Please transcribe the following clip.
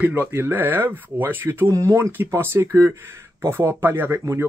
lòt elèv, wè, sitou moun ki panse ke pafwa w ap pale avèk moun yo.